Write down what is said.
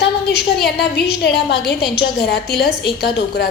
लता मंगेशकर यांना विष देण्यामागे त्यांच्या घरातीलच एका नोकराचा.